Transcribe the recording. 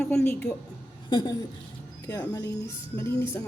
Akong ligo. Kaya malinis. Malinis ang